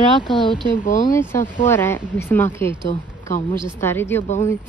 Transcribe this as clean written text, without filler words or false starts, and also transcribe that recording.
Rakala je u toj bolnici, ali fora je, mislim, ak je to kao možda stari dio bolnice.